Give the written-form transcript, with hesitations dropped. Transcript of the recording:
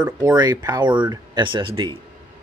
Or a powered SSD.